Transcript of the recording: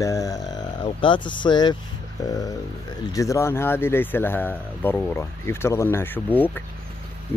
أوقات الصيف الجدران هذه ليس لها ضرورة، يفترض أنها شبوك.